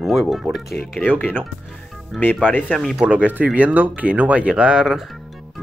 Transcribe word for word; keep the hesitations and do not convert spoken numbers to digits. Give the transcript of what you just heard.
Nuevo, porque creo que no. Me parece a mí, por lo que estoy viendo, que no va a llegar.